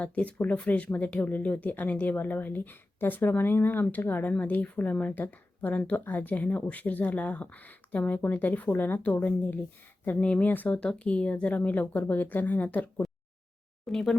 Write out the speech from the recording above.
तीच फुलं फ्रीजमध्ये ठेवलेली होती आणि देवाला वाहिली. त्याचप्रमाणे ना आमच्या गार्डनमध्येही फुलं मिळतात, परंतु आज जे आहे ना उशीर झाला, त्यामुळे कोणीतरी फुलं ना तोडून नेली. तर नेहमी असं होतं की जर आम्ही लवकर बघितलं नाही ना, तर कुणी पण.